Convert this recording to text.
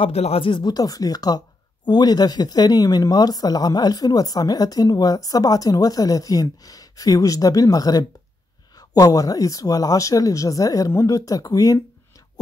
عبد العزيز بوتفليقة ولد في 2 من مارس العام 1937 في وجدة بالمغرب، وهو الرئيس العاشر للجزائر منذ التكوين.